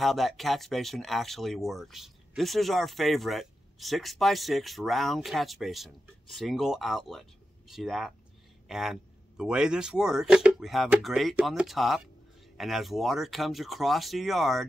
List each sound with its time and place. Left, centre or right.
0.0 s speech: centre